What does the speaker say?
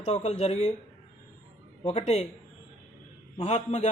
అవకతవకలు జరిగి, ఒకటి మహాత్మా.